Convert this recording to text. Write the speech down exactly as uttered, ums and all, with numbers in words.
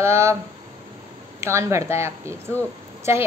कान भरता है आपके। सो, चाहे।